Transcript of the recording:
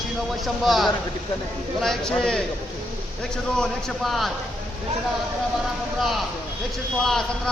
90, 100. बोला 100, 102, 105, 110, 11, 12, 15, 116, 17.